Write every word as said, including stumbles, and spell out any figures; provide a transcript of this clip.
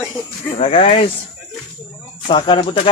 Tara guys. Saka na punta.